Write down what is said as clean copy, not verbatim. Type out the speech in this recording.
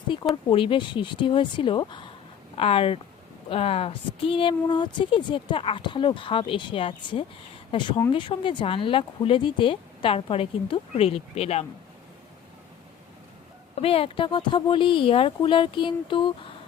অস্বস্তিকর পরিবেশ সৃষ্টি হয়েছিল। আর স্কিনে মনে হচ্ছে কি যে একটা আঠালো ভাব এসে যাচ্ছে। তার সঙ্গে সঙ্গে জানলা খুলে দিতে তারপরে কিন্তু রিলিফ পেলাম। তবে একটা কথা বলি, এয়ার কুলার কিন্তু